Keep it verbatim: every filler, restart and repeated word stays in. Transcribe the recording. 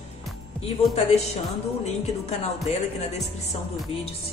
E vou estar deixando o link do canal dela aqui na descrição do vídeo.